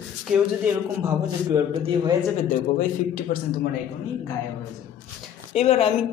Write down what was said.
কেউ যদি এরকম ভাবো যে 12টা দিয়ে হয়ে যাবে, দেখো ভাই 50% তোমার এখনই গায়েব হয়ে যাবে। এবার আমি